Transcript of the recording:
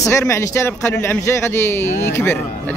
صغير معليش، حتى بقى له العام الجاي غادي يكبر.